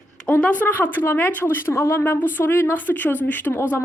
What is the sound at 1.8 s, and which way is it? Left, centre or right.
Speech, left.